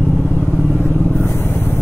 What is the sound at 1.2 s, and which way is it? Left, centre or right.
Vehicle, left.